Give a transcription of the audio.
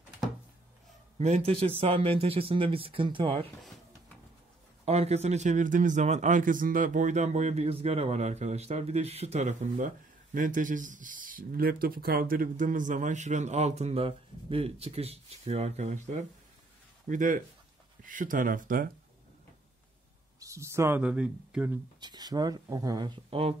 Menteşe, sağ menteşesinde bir sıkıntı var. Arkasını çevirdiğimiz zaman arkasında boydan boya bir ızgara var arkadaşlar. Bir de şu tarafında menteşe, laptopu kaldırdığımız zaman şuranın altında bir çıkış çıkıyor arkadaşlar. Bir de şu tarafta sağda bir görüntü çıkış var. O kadar. Alt.